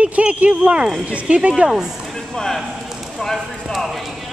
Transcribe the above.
Kick you've learned. Just keep it going. In this class, try a freestyle.